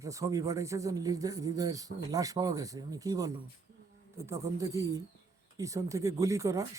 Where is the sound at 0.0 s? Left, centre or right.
Centre.